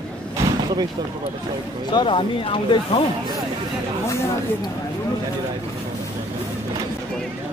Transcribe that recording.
सबै तर्फबाट सहयोग। सर, हामी आउँदैछौँ। यहाँनिर आइपुग्नु।